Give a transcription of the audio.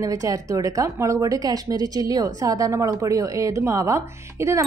എന്നിവ ചേർത്ത് കൊടുക്കാം. മുളക് പൊടി കാശ്മീരി ചില്ലിയോ സാധാരണ മുളക് പൊടിയോ ഏതുമാവാം. ഇത്.